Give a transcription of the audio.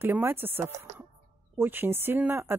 клематисов очень сильно